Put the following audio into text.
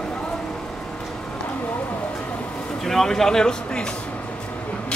Zatím nemáme žádný rozpis.